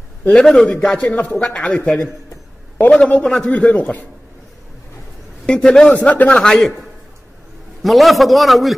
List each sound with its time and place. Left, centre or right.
0.4 s speech: centre
3.5 s a man's voice: left
5.5 s speech: centre
7.8 s a man's voice: centre